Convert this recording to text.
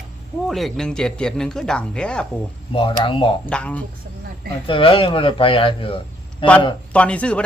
โอ้ เลข 1771 คือดังแท้ปู่ บ่ดังบ่ ดัง ทุกสำนัก จะเลยบ่ได้ไปหลายเทื่อ ตอนนี้ซื้อบ่